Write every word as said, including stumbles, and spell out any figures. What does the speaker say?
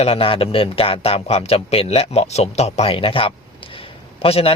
ารณาดำเนินการตามความจำเป็นและเหมาะสมต่อไปนะครับ เพราะฉะนั้น